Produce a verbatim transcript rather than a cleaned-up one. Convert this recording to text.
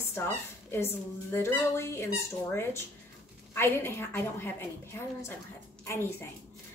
Stuff is literally in storage. I didn't have, I don't have any patterns. I don't have anything.